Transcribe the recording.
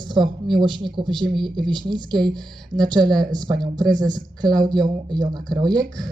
Miłośników Ziemi Wiśnickiej na czele z panią prezes Klaudią Jonak-Rojek.